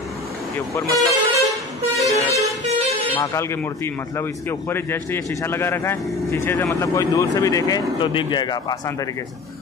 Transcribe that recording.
ये ऊपर मतलब महाकाल की मूर्ति, मतलब इसके ऊपर ही जस्ट ये शीशा लगा रखा है, शीशे से मतलब कोई दूर से भी देखे तो दिख जाएगा आप आसान तरीके से।